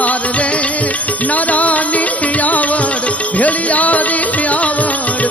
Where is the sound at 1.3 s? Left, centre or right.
Left.